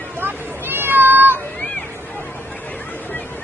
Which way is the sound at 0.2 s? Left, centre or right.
Right.